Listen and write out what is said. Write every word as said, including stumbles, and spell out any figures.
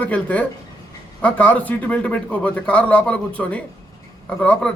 వెళ్తే ఆ car seat belt పెట్టుకోకపోతే కారు లోపల కూర్చొని ఆ లోపల.